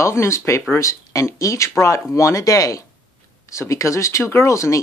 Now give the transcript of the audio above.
Newspapers, and each brought one a day. So because there's two girls and they